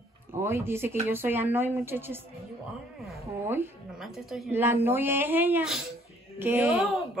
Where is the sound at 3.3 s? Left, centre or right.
Centre.